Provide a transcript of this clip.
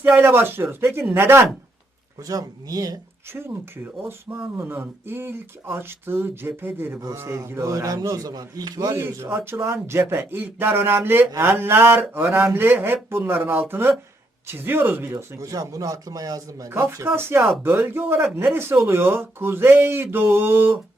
ile başlıyoruz. Peki neden? Hocam niye? Çünkü Osmanlı'nın ilk açtığı cephedir bu sevgili öğrenci. Bu önemli o zaman. İlk var ya İlk hocam. açılan cephe. İlkler önemli, enler önemli. Hep bunların altını çiziyoruz biliyorsun ki. Hocam bunu aklıma yazdım ben. İlk Kafkasya bölge olarak neresi oluyor? Kuzeydoğu.